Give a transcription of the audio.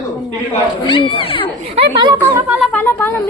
আরে পালা পালা পালা পালা পালা।